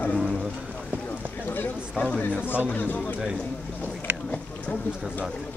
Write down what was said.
Ставлення до людей, як вам сказати.